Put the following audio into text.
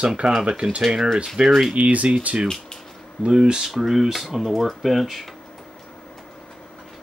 Some kind of a container. It's very easy to lose screws on the workbench.